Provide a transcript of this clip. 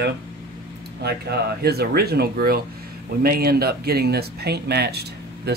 Like his original grill, we may end up getting this paint matched.